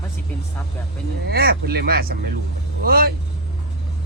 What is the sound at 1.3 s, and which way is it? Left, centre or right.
Speech, right.